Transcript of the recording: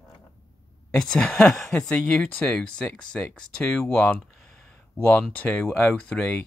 It's a U2 6621 1203.